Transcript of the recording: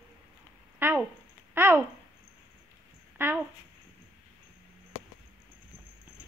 Ow. Ow. Ow.